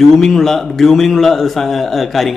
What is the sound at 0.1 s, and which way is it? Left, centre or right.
A woman's voice, centre.